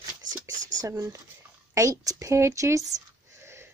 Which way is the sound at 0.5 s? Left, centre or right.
Right.